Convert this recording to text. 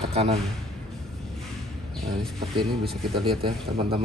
Tekanan. Nah, ini seperti ini bisa kita lihat ya teman-teman.